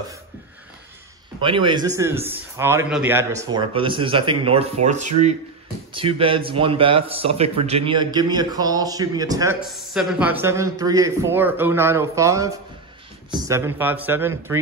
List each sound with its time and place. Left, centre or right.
1.4 s a man's voice: centre